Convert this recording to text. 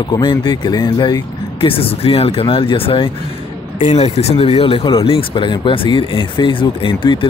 Comente, que le den like, que se suscriban al canal, ya saben. En la descripción del video les dejo los links para que me puedan seguir en Facebook, en Twitter.